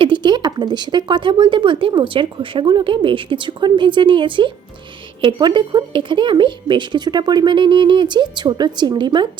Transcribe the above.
এদিকে আপনাদের সাথে কথা বলতে বলতে মোচার খোসাগুলোকে বেশ কিছুক্ষণ ভেজে নিয়েছি। এরপর দেখুন, এখানে আমি বেশ কিছুটা পরিমাণে নিয়ে নিয়েছি ছোট চিংড়ি মাছ।